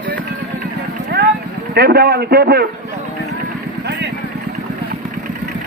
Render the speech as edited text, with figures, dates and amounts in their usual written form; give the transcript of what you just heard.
Tape కావాలి, tape.